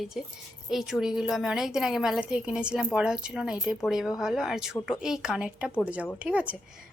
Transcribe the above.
এই যে এই চুড়িগুলো আমি অনেক দিন আগে মেলা থেকে কিনেছিলাম, পরা হচ্ছিলো না, এটাই পরে যাবো ভালো। আর ছোটো এই কানেরটা পরে যাবো, ঠিক আছে।